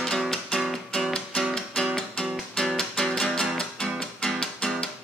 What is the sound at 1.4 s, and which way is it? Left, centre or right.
Music, centre.